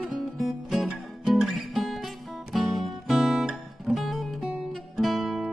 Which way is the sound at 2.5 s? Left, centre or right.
Centre.